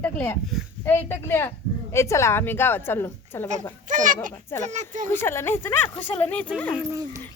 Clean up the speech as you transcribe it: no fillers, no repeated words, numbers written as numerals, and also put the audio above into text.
टकल्या, ए टकल्या, ए चला, आम्ही गावात चाललो. चला बाबा, चला बाबा, चला. खुशाला न्यायचं ना, खुशाला न्यायचं ना.